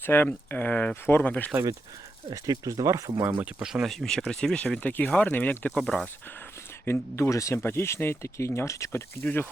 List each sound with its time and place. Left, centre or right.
0.0 s speech: left
2.3 s speech: right
3.6 s speech: centre
3.8 s speech: centre; by 5.7 s left
5.7 s speech: centre
6.8 s speech: left
7.3 s speech: left
7.5 s speech: left
9.2 s speech: left